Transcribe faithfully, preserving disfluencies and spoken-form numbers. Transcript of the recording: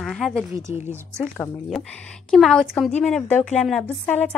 مع هذا الفيديو اللي جبت لكم اليوم. كما عودتكم ديما نبداو كلامنا بالصلاة.